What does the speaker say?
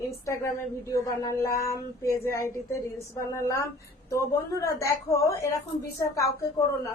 ইনস্টাগ্রামে ভিডিও বানালাম, পেজে আইডিতে রিলস বানালাম। তো বন্ধুরা দেখো, এরকম বিচার কাউকে করো না।